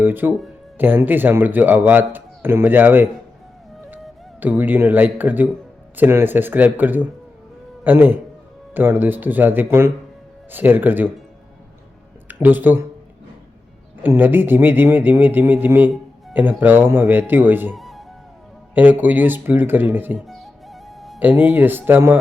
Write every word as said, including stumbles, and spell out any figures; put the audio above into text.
છું. ધ્યાનથી સાંભળજો આ વાત અને મજા આવે તો વિડીયોને લાઈક કરજો, ચેનલને સબસ્ક્રાઈબ કરજો અને તમારા દોસ્તો સાથે પણ શેર કરજો. દોસ્તો, નદી ધીમે ધીમે ધીમે ધીમે ધીમે એના પ્રવાહમાં વહેતી હોય છે. એને કોઈ દિવસ સ્પીડ કરી નથી. એની રસ્તામાં.